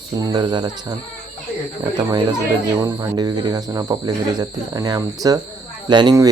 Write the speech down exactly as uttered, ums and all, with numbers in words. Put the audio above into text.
सुंदर झाला, छान. आता महिलासुद्धा जेवण, भांडे वगैरे घासून आपापल्या घरी जातील आणि आमचं प्लॅनिंग.